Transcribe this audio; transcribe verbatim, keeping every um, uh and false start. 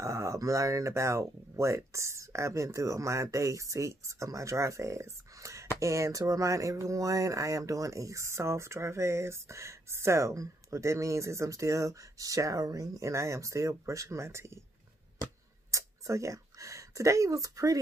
Um, learning about what I've been through on my day six of my dry fast. And to remind everyone, I am doing a soft dry fast. So what that means is I'm still showering and I am still brushing my teeth. So yeah, today was pretty.